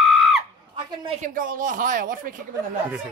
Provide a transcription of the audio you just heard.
I can make him go a lot higher. Watch me kick him in the nuts.